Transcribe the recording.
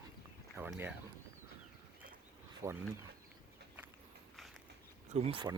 แต่วันเนี้ย ฝน ครึ้มฝน